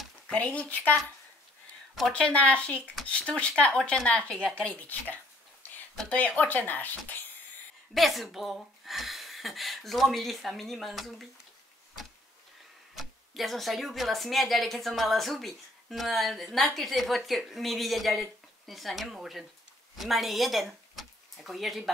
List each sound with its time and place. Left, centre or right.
0.3 s speech: centre
2.1 s speech: centre
6.0 s speech: centre
7.9 s speech: centre
12.9 s speech: centre